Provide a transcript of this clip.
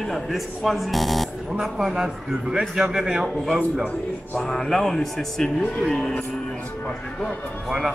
La baisse croisée. On n'a pas l'as de vrai, il n'y avait rien. On va où là? Ben, là, on essaie Célio et on croise les doigts. Voilà.